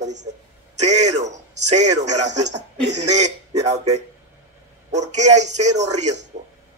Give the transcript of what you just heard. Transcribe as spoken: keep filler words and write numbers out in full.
Dice. Cero, cero, gracioso. Cero. Ya, ok. ¿Por qué hay cero riesgo?